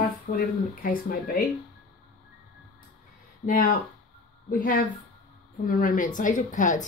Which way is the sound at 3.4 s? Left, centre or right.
Left.